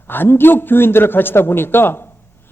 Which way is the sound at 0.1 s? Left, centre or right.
Left.